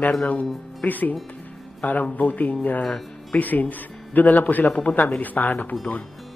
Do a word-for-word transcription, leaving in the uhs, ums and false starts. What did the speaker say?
Meron ng precinct, parang voting uh, precincts, doon na lang po sila pupunta, may listahan na po doon.